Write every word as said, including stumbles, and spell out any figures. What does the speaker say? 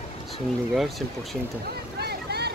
Es un lugar cien por ciento.